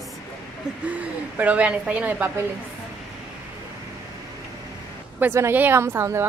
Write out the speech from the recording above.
Pero vean, está lleno de papeles. Pues bueno, ya llegamos a donde vamos.